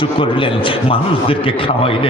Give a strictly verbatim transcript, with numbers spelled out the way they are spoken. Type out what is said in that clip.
করলেন, মানুষদেরকে খাওয়াইলেন।